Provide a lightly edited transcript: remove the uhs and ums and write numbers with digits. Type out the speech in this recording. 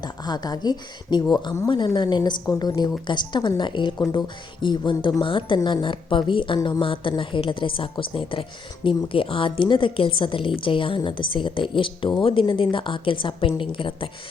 ಹಾಗಾಗಿ ನೀವು ಅಮ್ಮನನ್ನು ನೆನೆಸ್ಕೊಂಡು, ನೀವು ಕಷ್ಟವನ್ನು ಹೇಳ್ಕೊಂಡು ಈ ಒಂದು ಮಾತನ್ನು, ನರ್ಪವಿ ಅನ್ನೋ ಮಾತನ್ನು ಹೇಳಿದ್ರೆ ಸಾಕು ಸ್ನೇಹಿತರೆ, ನಿಮಗೆ ಆ ದಿನದ ಕೆಲಸದಲ್ಲಿ ಜಯ ಅನ್ನೋದು ಸಿಗುತ್ತೆ. ಎಷ್ಟೋ ದಿನದಿಂದ ಆ ಕೆಲಸ ಪೆಂಡಿಂಗ್ ಇರುತ್ತೆ.